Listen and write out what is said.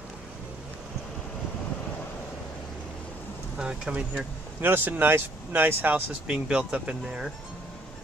Come in here. Notice some nice houses being built up in there.